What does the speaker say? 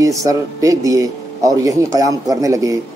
Sir take दिए और यहीं क़याम करने लगे।